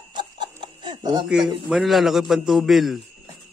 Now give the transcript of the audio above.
Okay, man lang ako'y pantubil.